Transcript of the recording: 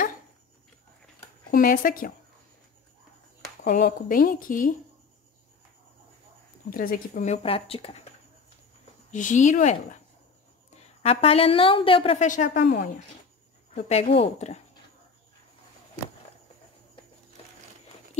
Começa aqui, ó. Coloco bem aqui. Vou trazer aqui pro meu prato de cá. Giro ela. A palha não deu pra fechar a pamonha. Eu pego outra.